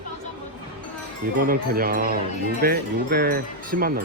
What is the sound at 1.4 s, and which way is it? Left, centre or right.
Speech, right.